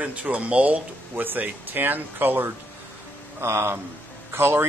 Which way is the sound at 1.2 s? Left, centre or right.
Right.